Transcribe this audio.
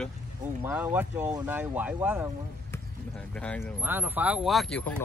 Ồ má quá trô nay quải quá rồi. Hai. Má nó phá quá chịu không nổi.